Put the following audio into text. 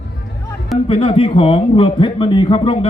เป็นหน้าที่ของเรือเพชรมณีครับร่อง